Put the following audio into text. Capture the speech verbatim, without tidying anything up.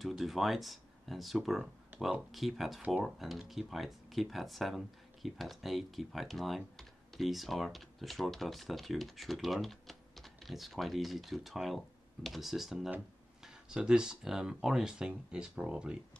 To divide and super, well, keypad four and keypad, keypad seven, keypad eight, keypad nine. These are the shortcuts that you should learn. It's quite easy to tile the system then. So this um, orange thing is probably